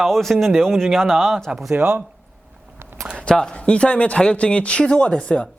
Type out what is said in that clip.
나올 수 있는 내용 중에 하나. 자, 보세요. 자, 이사님의 자격증이 취소가 됐어요.